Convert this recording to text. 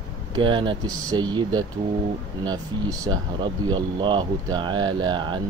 كانت السيدة نفيسة رضي الله تعالى.